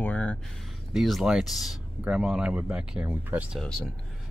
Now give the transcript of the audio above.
Where these lights, Grandma and I were back here and we pressed those and